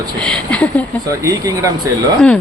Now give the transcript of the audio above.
So ఈ Kingdom sale లో.